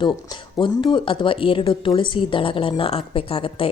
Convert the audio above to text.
ಒಂದು ಅಥವಾ ಎರಡು ತುಳಸಿ ದಳಗಳನ್ನು ಹಾಕಬೇಕಾಗತ್ತೆ.